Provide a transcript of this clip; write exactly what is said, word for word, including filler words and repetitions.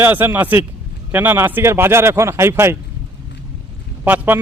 আসেন নাসিক, কেন নাসিকের বাজার এখন হাইফাই। পাঁচপান্ন।